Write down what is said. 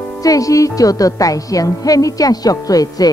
祭司就著代先献彼只赎罪祭。